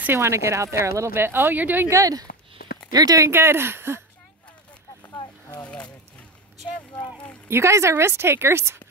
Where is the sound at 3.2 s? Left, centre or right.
Right.